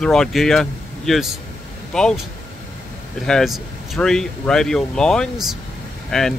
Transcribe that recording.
The right gear, use bolt. It has 3 radial lines and